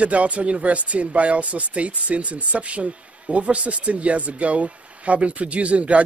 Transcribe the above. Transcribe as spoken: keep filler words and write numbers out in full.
Delta University in Bayelsa State, since inception over sixteen years ago, have been producing graduates.